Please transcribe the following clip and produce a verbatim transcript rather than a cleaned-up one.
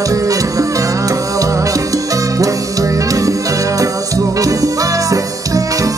Adelantaba cuando en mi brazos se te